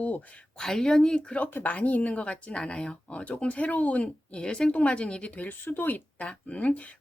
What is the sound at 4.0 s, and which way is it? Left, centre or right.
Speech, centre.